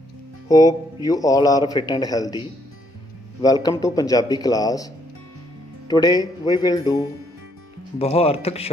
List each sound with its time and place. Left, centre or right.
0.5 s a man's voice: centre
3.4 s a man's voice: centre